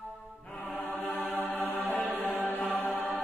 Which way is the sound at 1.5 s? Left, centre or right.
Left.